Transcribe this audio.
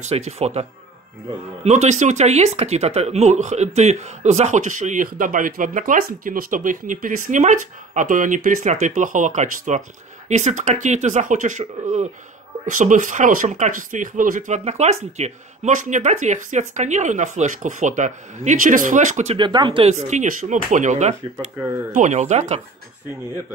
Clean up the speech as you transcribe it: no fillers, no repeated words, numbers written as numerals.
Эти фото. Да. Ну, то есть, у тебя есть какие-то, ну, ты захочешь их добавить в Одноклассники, ну, чтобы их не переснимать, а то они переснятые плохого качества. Если какие ты захочешь, чтобы в хорошем качестве их выложить в Одноклассники, можешь мне дать, я их все отсканирую на флешку фото, и через флешку тебе дам, ты скинешь, ну, понял, да? Короче, пока Понял, да, как? Синий это.